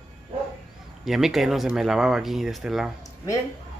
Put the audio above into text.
Y a mí que no se me lavaba aquí de este lado. Miren.